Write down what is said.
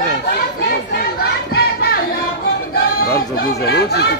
Bardzo dużo ludzi.